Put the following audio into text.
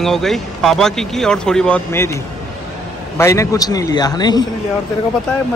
हो गई पापा की और थोड़ी बहुत मेरी। भाई ने कुछ नहीं लिया, नहीं? कुछ नहीं लिया। और तेरे को पता है।